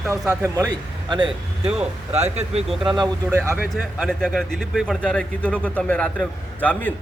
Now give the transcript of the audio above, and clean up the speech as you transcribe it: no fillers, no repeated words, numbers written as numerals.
સાથે મળી અને તેઓ રાકેશભાઈ ગોકરાના જોડે આવે છે અને ત્યાં આગળ દિલીપભાઈ વણઝારાએ કીધેલું કે તમે રાત્રે જામીન.